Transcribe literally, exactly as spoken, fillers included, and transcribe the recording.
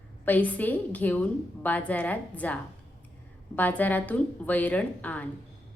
पैसे घेऊन बाजारात जा. बाजारातून वैरण आण.